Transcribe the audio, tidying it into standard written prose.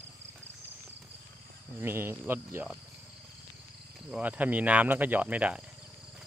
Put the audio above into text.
มีรถหยอด ว่าถ้ามีน้ำแล้วก็หยอดไม่ได้